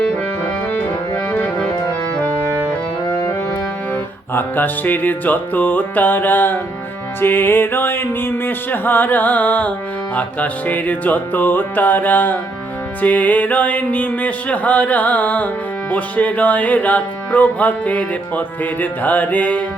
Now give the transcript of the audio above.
আকাশের যত তারা চেয়ে রয় নিমেষ হারা, আকাশের যত তারা চেয়ে রয় নিমেষ হারা, বসে রয় রাত প্রভাতের পথের ধারে।